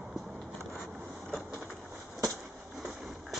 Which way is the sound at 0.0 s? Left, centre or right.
Centre.